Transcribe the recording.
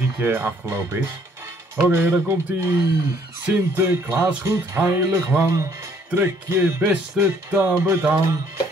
Muziekje afgelopen is. Oké, daar komt ie. Sinterklaas, goed heilig man. Trek je beste tabbert aan.